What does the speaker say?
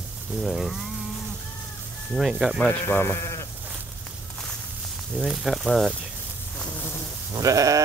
You ain't got much, Mama. You ain't got much.